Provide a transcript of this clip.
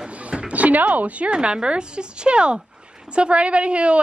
She knows, she remembers, just chill. So for anybody who